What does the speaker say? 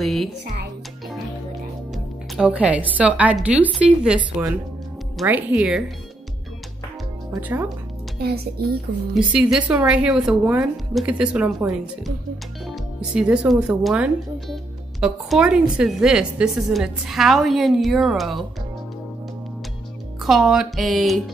Sorry. Okay, so I do see this one right here. Watch out. It has an eagle. You see this one right here with a 1? Look at this one I'm pointing to. You see this one with a 1? According to this, this is an Italian euro called a